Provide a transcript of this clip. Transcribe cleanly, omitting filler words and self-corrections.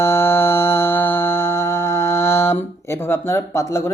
এভাবে আপনারা পাতলা করে।